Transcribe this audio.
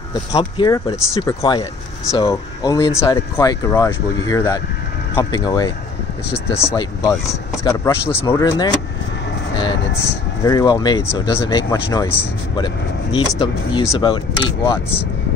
The pump here, but it's super quiet. So only inside a quiet garage will you hear that pumping away. It's just a slight buzz. It's got a brushless motor in there, and it's very well made, so it doesn't make much noise, but it needs to use about 8 watts.